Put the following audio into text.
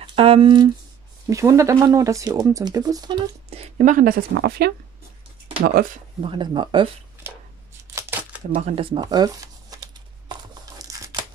Mich wundert immer nur, dass hier oben so ein Bibus drin ist. Wir machen das jetzt mal auf hier. Mal auf. Wir machen das mal auf. Wir machen das mal auf.